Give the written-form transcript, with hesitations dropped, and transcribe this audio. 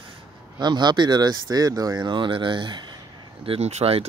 I'm happy that I stayed though, you know, that I didn't try to